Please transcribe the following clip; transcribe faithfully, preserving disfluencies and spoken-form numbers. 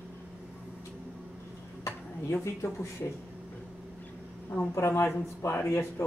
Aí eu vi que eu puxei. Vamos para mais um disparo e acho que eu